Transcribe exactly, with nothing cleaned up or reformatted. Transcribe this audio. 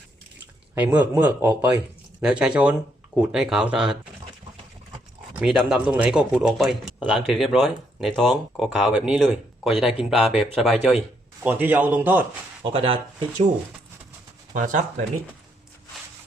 ให้เมือกเมือกออกไป แล้วใช้ช้อนขูดให้ขาวสะอาด มีดำๆตรงไหนก็ขูดออกไปล้างเสร็จเรียบร้อย ในท้องก็ขาวแบบนี้เลย ก็จะได้กินปลาแบบสบายใจ ก่อนที่จะเอาลงทอดเอากระดาษทิชชู่ มาซับแบบนี้